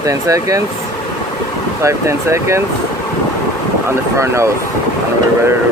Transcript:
10 seconds, 5-10 seconds on the front nose, and we're ready to